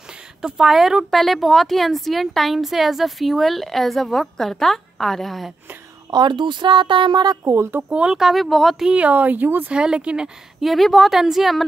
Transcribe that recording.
तो फायरवुड पहले बहुत ही एंशिएंट टाइम से as a fuel as a work करता आ रहा है। और दूसरा आता है हमारा कोल। तो कोल का भी बहुत ही यूज़ है, लेकिन ये भी बहुत एंशिएंट।